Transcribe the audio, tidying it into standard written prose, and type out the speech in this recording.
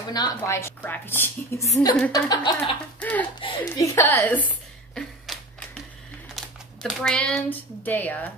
I would not buy crappy cheese because the brand Daiya.